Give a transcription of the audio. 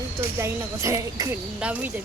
তো জানি না কোথায়, নামই জানি।